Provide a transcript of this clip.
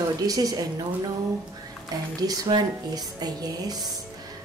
So this is a no-no and this one is a yes.